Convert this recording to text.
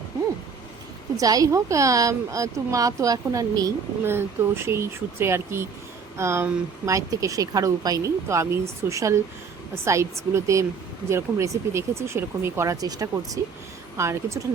তো যাই হোক, তো মা তো এখন আর নেই, তো সেই সূত্রে আর কি মায়ের থেকে শেখারও উপায় নেই। তো আমি সোশ্যাল সাইটসগুলোতে যেরকম রেসিপি দেখেছি সেরকমই করার চেষ্টা করছি। আর কিছুটা।